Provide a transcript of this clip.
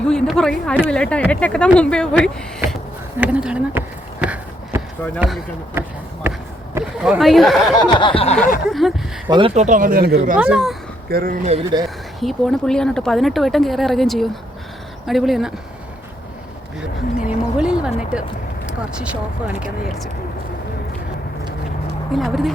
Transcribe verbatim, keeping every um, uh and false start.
അയ്യോ, എന്റെ പുറകെ ആരുമില്ല ഏട്ടാ. ഏട്ടനൊക്കെ താ മുമ്പേ പോയി. നടന്ന് നടന്ന്. So now you've done the first one. Come on. അയ്യോ. പതിനെട്ട് വട്ടം അങ്ങോട്ട് ഞാൻ കയറി. കയറുന്ന every day. ഈ പോണ പുള്ളിയാണ് കേട്ടോ പതിനെട്ട് വട്ടം കയറി ഇറങ്ങുകയും ചെയ്യും. അടിപൊളി തന്നെ. അങ്ങനെ മുകളിൽ വന്നിട്ട് കുറച്ച് ഷോപ്പ് കാണിക്കാമെന്ന് വിചാരിച്ചു. ഇല്ല, അവർ.